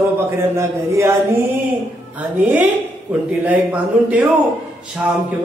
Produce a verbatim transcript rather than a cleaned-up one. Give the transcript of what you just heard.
बकऱ्यांना घरी आणि आणि कोणतीला एक बांधून ठेवू. शाम के.